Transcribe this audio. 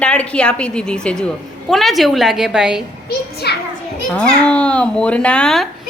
ડાળખી આપી દીધી છે. જુઓ, કોના જેવું લાગે ભાઈ? હા, મોરના.